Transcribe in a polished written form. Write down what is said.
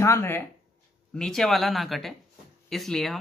ध्यान रहे नीचे वाला ना कटे, इसलिए हम।